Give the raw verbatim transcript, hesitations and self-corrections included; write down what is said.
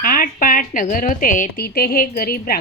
आटपाट नगर होते. तिथे हे गरीब.